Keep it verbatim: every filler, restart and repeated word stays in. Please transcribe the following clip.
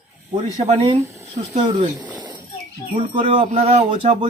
পরিষেবা নিন, সুস্থ হয়ে উঠবেন। ভুল করেও আপনারা ওঝা।